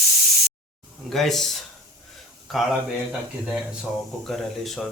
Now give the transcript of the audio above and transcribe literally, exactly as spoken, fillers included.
Guys, ಕಾಳ ಬೇಯಕ್ಕೆ ಹಾಕಿದೆ so ಕುಕ್ಕರಲ್ಲಿ. ಸೊ.